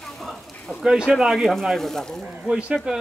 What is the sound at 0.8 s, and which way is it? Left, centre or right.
Speech, centre.